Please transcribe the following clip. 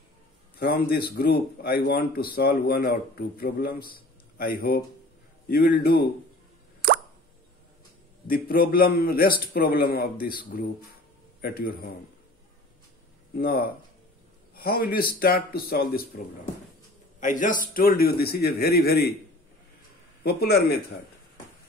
From this group, I want to solve one or two problems. I hope you will do the problem, rest problem of this group at your home. Now, how will you start to solve this problem? I just told you this is a very, very popular method.